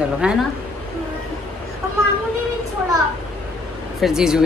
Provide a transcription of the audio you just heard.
चलो, है ना? और मामू ने भी छोड़ा। फिर जीजू।